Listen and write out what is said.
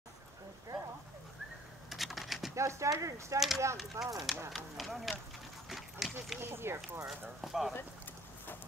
Good girl. No, start her down at the bottom. Yeah. Come down here. It's just easier for her. Start at the bottom.